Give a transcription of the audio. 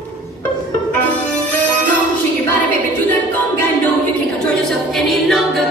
Come on, shake your body, baby, do that conga. No, you can't control yourself any longer.